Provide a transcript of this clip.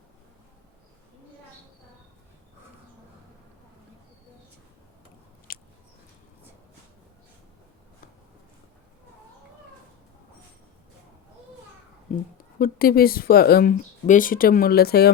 প্রতি পিস বেডশিটের মূল্য থাকে।